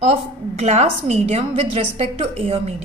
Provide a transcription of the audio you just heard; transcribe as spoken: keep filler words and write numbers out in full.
of glass medium with respect to air medium.